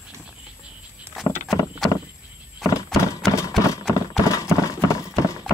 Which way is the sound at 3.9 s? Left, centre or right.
Left.